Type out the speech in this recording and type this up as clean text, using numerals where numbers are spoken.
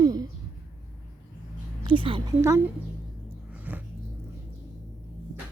มีสารแพลงก์ตอน